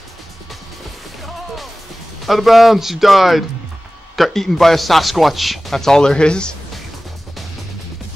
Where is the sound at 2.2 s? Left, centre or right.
Centre; by 6.5 s left.